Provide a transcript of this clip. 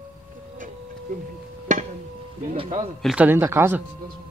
Dentro da casa? Ele tá dentro da casa?